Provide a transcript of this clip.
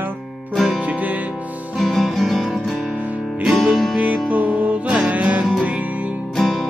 Prejudice, even people that we.